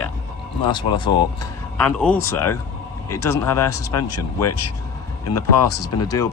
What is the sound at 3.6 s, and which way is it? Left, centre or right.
Speech, left.